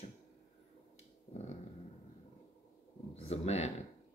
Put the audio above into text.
The man.